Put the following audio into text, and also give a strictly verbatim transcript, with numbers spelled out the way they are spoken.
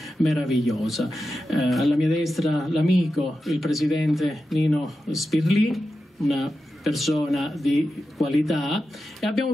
Meravigliosa. Eh, alla mia destra l'amico, il presidente Nino Spirlì, una persona di qualità, e abbiamo